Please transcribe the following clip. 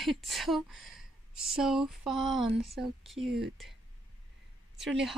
It's so fun, so cute. It's really